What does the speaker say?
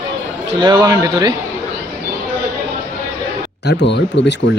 চলে যাবো আমি ভেতরে। তারপর প্রবেশ করলাম।